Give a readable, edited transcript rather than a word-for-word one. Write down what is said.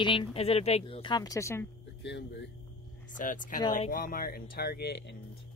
Is it a big competition? It can be. So it's kind of like Walmart and Target and